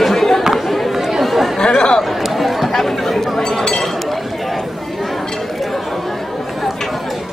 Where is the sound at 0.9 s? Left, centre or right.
Centre.